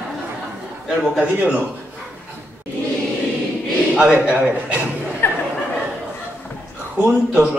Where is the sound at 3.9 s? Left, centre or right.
Centre.